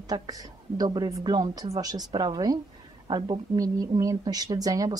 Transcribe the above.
Tak dobry wgląd w wasze sprawy albo mieli umiejętność śledzenia, bo